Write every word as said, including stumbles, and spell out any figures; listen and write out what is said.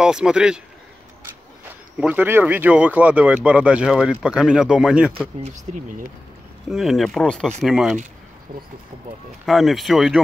Смотреть. Бультерьер видео выкладывает, бородач говорит, пока меня дома нет. Не в стриме, нет? Не-не, просто снимаем. Просто с собакой. Ами, все, идем.